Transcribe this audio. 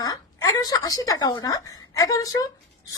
1180 টাকাও না, 1100।